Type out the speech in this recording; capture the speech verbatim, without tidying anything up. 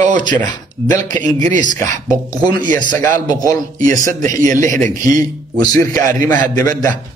Oo jira dalka Ingiriiska kun iyo sagaal boqol iyo saddex iyo lixdankii wasiirka arrimaha dibadda.